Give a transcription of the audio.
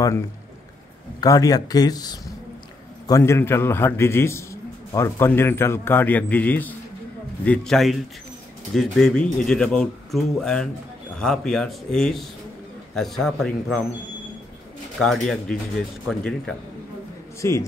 One cardiac case, congenital heart disease or congenital cardiac disease. This child, this baby, is about 2.5 years age, is suffering from cardiac diseases congenital. See.